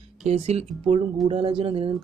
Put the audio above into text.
കേസിൽ ഇപ്പോഴും ഗൂഢാലോചന നിലനിൽക്കുന്നു.